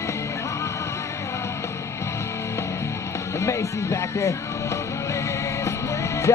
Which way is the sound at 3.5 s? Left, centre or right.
Left.